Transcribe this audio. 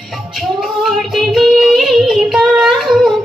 छोड़ के मेरी बाहों।